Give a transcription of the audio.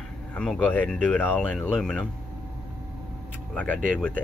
I'm gonna go ahead and do it all in aluminum, like I did with the